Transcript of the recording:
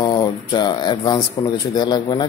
Advance কোনো কিছু দেওয়া লাগবে না।